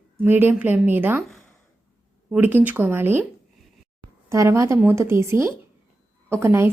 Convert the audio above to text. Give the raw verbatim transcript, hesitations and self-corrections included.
Medium flame మీద ఉడికించుకోవాలి. తర్వాత మూత తీసి ఒక నైఫ్.